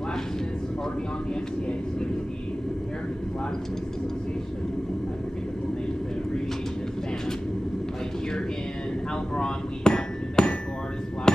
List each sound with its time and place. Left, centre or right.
9.3 s hammer: left